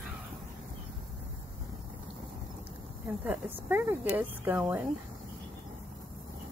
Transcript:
And the asparagus going.